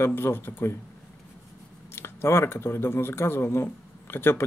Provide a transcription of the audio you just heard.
Обзор такой товара, который давно заказывал, но хотел.